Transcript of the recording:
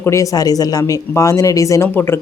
கூடிய சாரீஸ் எல்லாமே பாந்தினி டிசைனும் போட்டிருக்கு.